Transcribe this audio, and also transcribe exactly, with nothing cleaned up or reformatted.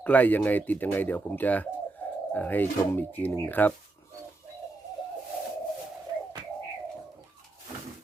ใกล้ยังไงติดยังไง เดี๋ยวผมจะ ให้ชมอีกทีหนึ่งนะครับ